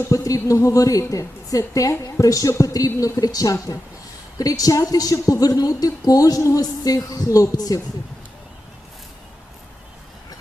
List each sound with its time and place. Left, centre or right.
0.1 s a woman's voice: left